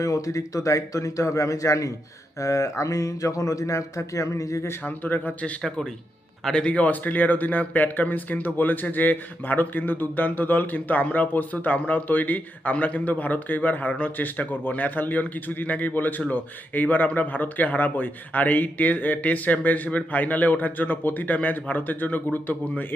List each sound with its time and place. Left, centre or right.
0.0 s speech: left
4.8 s speech: left
5.6 s speech: centre; by 23.0 s left